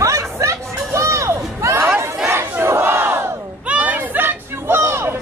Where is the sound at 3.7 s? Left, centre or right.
Right.